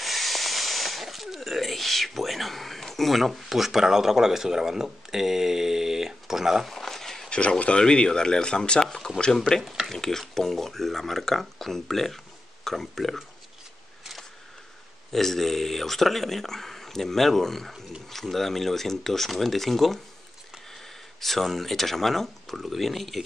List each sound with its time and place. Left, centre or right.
0.0 s speech: centre
6.7 s a sound: centre
7.2 s speech: left
8.8 s speech: centre
9.8 s speech: centre
15.1 s speech: centre
21.2 s speech: centre